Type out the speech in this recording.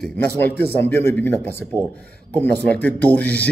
Nationalité zambienne ebimi na passeport comme nationalité d'origine.